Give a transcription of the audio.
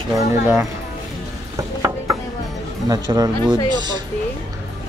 Floor nila. Natural woods.